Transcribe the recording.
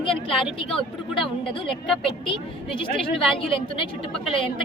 అని క్లారిటీగా ఇప్పుడు కూడా ఉండదు. లెక్క పెట్టి రిజిస్ట్రేషన్ వాల్యూలు ఎంత ఉన్నాయి, చుట్టుపక్కల ఎంత.